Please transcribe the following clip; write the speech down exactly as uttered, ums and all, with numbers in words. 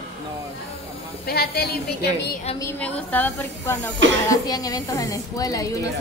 No, Fíjate, Lipe, que a mí, a mí me gustaba porque cuando como hacían eventos en la escuela y uno